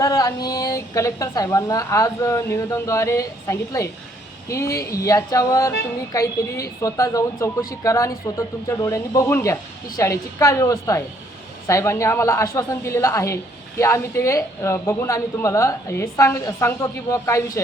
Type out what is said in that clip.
तर आम्ही कलेक्टर साहेबांना आज निवेदनद्वारे सांगितलं आहे की याच्यावर तुम्ही काहीतरी स्वतः जाऊन चौकशी करा आणि स्वतः तुमच्या डोळ्यांनी बघून घ्या की शाळेची काय व्यवस्था आहे. साहेबांनी आम्हाला आश्वासन दिलेलं आहे की आम्ही ते बघून आम्ही तुम्हाला हे सांगतो की बुवा काय विषय.